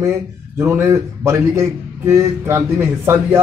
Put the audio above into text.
में जिन्होंने बरेली के क्रांति में हिस्सा लिया।